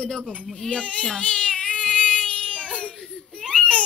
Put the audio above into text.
Daw pag umiiyak siya.